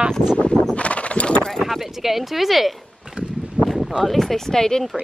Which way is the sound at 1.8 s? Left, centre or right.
Centre.